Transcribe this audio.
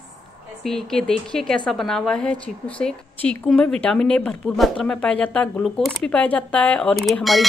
P के देखिए कैसा बना हुआ है चीकू शेक। चीकू में विटामिन ए भरपूर मात्रा में पाया जाता है, ग्लूकोज भी पाया जाता है और ये हमारी